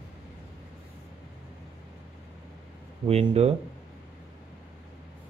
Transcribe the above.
Window.